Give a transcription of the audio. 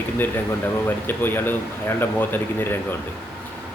ഒരു രംഗമുണ്ട്. അപ്പോൾ വലിച്ചപ്പോൾ ഇയാൾ അയാളുടെ മുഖത്തടിക്കുന്നൊരു രംഗമുണ്ട്.